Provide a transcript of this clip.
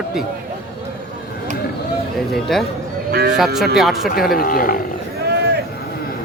এই যে এটা 67 68 হলে বিক্রি হবে।